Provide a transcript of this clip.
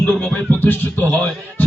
সুন্দরভাবে প্রতিষ্ঠিত হয়।